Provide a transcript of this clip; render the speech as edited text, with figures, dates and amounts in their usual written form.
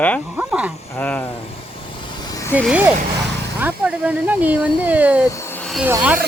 ஆமாம். சரி, சாப்பாடு வேணும்னா நீ வந்து ஆர்டர்.